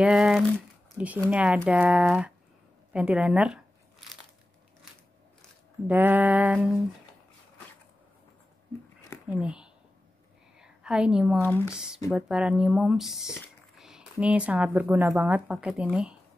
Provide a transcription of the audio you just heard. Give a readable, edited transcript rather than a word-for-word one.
Dan di sini ada panty liner dan ini Hi New Moms, buat para new moms ini sangat berguna banget paket ini.